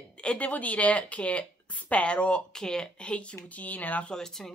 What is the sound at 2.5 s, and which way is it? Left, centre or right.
Speech, centre.